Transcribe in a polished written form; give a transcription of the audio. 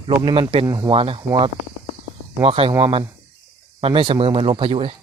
ลมนี่มันเป็นหัวนะหัวใครหัวมัน มันไม่เสมอเหมือนลมพายุเลย